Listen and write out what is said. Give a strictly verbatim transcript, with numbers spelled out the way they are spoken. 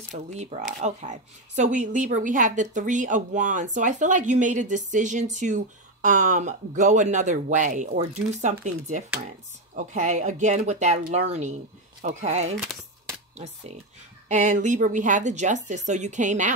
For Libra. Okay. So we, Libra, we have the Three of Wands. So I feel like you made a decision to um, go another way or do something different. Okay. Again, with that learning. Okay. Let's see. And Libra, we have the Justice. So you came out.